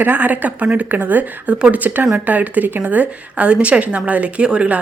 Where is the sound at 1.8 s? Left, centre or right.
Right; by 4.7 s centre.